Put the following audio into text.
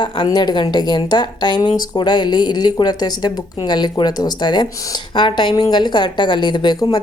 12 ಗಂಟೆಗೆ ಅಂತ. ಟೈಮಿಂಗ್ಸ್ ಕೂಡ ಇಲ್ಲಿ ಕೂಡ ತೋರಿಸಿದೆ, ಬುಕ್ಕಿಂಗಲ್ಲಿ ಕೂಡ ತೋರಿಸ್ತಾ ಇದೆ. ಆ ಟೈಮಿಂಗಲ್ಲಿ ಕರೆಕ್ಟಾಗಿ ಅಲ್ಲಿ ಇರಬೇಕು.